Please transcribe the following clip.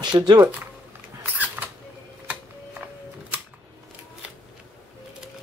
Should do it.